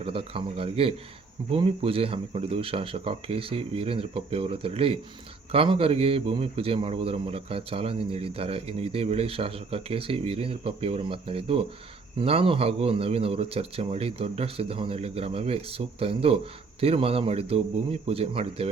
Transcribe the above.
ಕಾಮಗಾರಿಗೆ ಭೂಮಿ ಪೂಜೆ ಹಮ್ಮಿಕೊಂಡಿದ್ದು, ಶಾಸಕ ಕೆಸಿ ವೀರೇಂದ್ರ ಪಪ್ಪಿಯವರು ತೆರಳಿ ಕಾಮಗಾರಿಗೆ ಭೂಮಿ ಪೂಜೆ ಮಾಡುವುದರ ಮೂಲಕ ಚಾಲನೆ ನೀಡಿದ್ದಾರೆ. ಇನ್ನು ಇದೇ ವೇಳೆ ಶಾಸಕ ಕೆಸಿ ವೀರೇಂದ್ರ ಪಪ್ಪಿಯವರು ಮಾತನಾಡಿದ್ದು, ನಾನು ಹಾಗೂ ನವೀನ್ ಅವರು ಚರ್ಚೆ ಮಾಡಿ ದೊಡ್ಡ ಸಿದ್ದವನಹಳ್ಳಿ ಗ್ರಾಮವೇ ಸೂಕ್ತ ಎಂದು ತೀರ್ಮಾನ ಮಾಡಿದ್ದು ಭೂಮಿ ಪೂಜೆ ಮಾಡಿದ್ದೇವೆ.